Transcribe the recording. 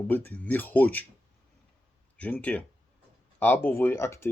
Робити не хочу. Жінки, або ви активні.